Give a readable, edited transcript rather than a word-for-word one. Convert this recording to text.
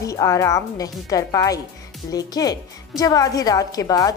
भी आराम नहीं कर पाई। लेकिन जब आधी रात के बाद